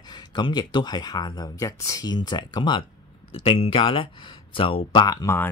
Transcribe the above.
咁亦都係限量1000隻，咁啊定價咧就8萬。